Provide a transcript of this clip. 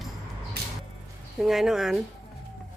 ยังไงน้องอัน